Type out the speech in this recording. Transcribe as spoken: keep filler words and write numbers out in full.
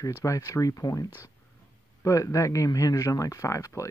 By three points. But that game hinged on like five plays.